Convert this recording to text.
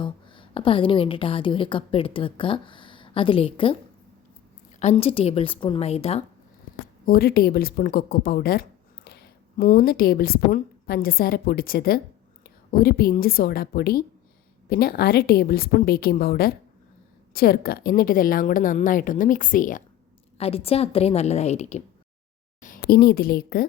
അപ്പോൾ അതിന് വേണ്ടിയിട്ട് ആദ്യം ഒരു കപ്പ് എടുത്ത് വെക്കുക. അതിലേക്ക് 5 ടേബിൾ സ്പൂൺ മൈദ, 1 table spoon cocoa powder, 3 table spoon പഞ്ചസാര പൊടിച്ചത്, 1 പിഞ്ച് സോഡാപ്പൊടി, പിന്നെ അര table spoon baking powder ചേർക്കുക. എന്നിട്ടിതെല്ലാം കൂടെ നന്നായിട്ടൊന്ന് മിക്സ് ചെയ്യുക. അരിച്ചാൽ അത്രയും നല്ലതായിരിക്കും. ഇനി ഇതിലേക്ക്